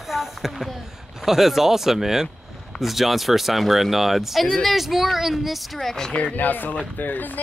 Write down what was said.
Oh, that's awesome, man. This is John's first time wearing Nods. And then there's more in this direction. And here now, so look, there's.